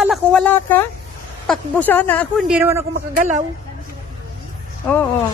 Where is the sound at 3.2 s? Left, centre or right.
Right.